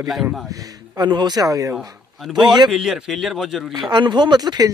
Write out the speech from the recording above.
Line में आ गया। अनुभव से आ गया वो। अनुभव तो ये फेलियर बहुत जरूरी है। अनुभव मतलब।